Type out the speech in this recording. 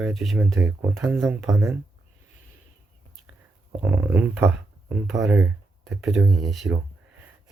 해주시면 되겠고, 탄성파는 음파를 대표적인 예시로.